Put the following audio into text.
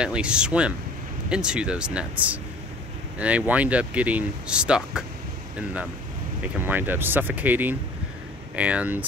Swim into those nets, and they wind up getting stuck in them. They can wind up suffocating, and